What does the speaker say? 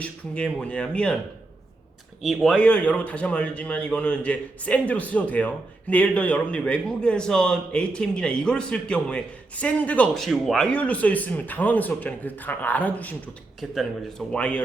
싶은 게 뭐냐면 이 와이어, 여러분 다시 한번 알려주지만 이거는 이제 send로 쓰셔도 돼요. 근데 예를 들어 여러분들이 외국에서 ATM기나 이걸 쓸 경우에 send가 없이 wire로 써 있으면 당황스럽잖아요. 그래서 다 알아두시면 좋겠다는 거죠. 그래서 와이어.